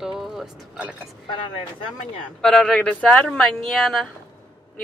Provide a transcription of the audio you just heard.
Todo esto a la casa. Para regresar mañana. Para regresar mañana.